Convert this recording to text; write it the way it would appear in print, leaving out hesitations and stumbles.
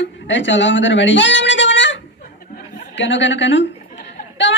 এই চলো আমাদের বাড়ি। বললাম না যাবো না। কেন কেন কেন? তোমার।